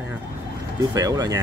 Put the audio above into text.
Chữ phễu là nhà.